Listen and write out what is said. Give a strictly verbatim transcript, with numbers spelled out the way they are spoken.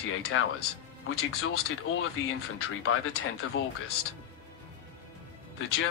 Hours, which exhausted all of the infantry by the tenth of August. The German